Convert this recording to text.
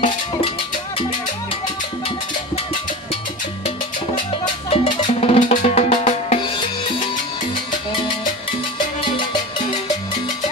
(no speech)